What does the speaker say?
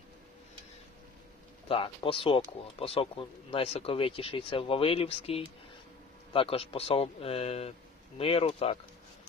Так, по соку. По соку найсоковитіший це Вавилівський. Також посол миру, так.